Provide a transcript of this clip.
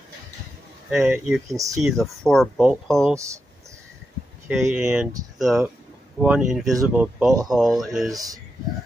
You can see the four bolt holes. Okay, and the one invisible bolt hole is